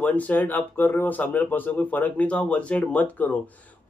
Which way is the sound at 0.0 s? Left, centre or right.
Left.